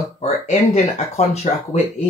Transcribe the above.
Or ending a contract with a